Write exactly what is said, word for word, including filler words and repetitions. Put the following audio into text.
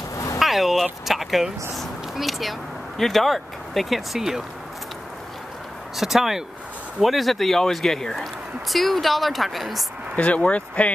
I love tacos. Me too. You're dark. They can't see you. So tell me, what is it that you always get here? Two dollar tacos. Is it worth paying?